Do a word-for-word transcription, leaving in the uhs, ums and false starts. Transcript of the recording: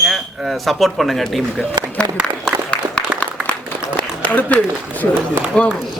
Support பண்ணுங்க டீமுக்கு. அடுத்து வாங்க.